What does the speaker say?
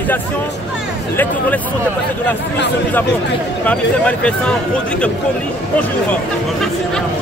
Les Togolais se sont déplacés de la Suisse. Nous avons parmi ces manifestants Rodrigue Koli. Bonjour.